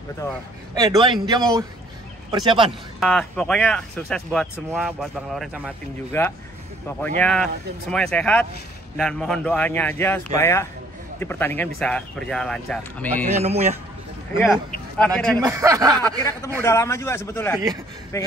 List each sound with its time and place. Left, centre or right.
0.7 s speech: centre
3.0 s a man's voice: centre
13.4 s a man's voice: centre
14.4 s speech: centre
15.4 s speech: centre
16.6 s a man's voice: centre